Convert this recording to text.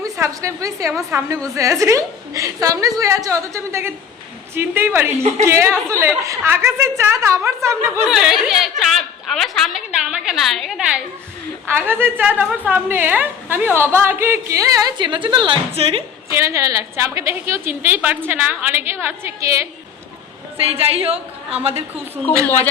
আমি সাবস্ক্রাইব করি, সে আমার সামনে বসে আছে, সামনে শুয়ে আছে, অথচ আমি তাকে চিনতেই পারিনি কে আসলে। আকাশের চাঁদ আমার সামনে বসে। এই যে চাঁদ আমার সামনে, কিন্তু আমাকে না, এখানে আয়। আকাশের চাঁদ আমার সামনে, হ্যাঁ? আমি অবাক, এ কে? চেনা চেনা লাগছে। চেনা চেনা লাগছে, আমাকে দেখে কেউ চিনতেই পারছে না, অনেকেই ভাবছে কে। সেই যাই হোক, আমাদের খুব সুন্দর খুব মজা।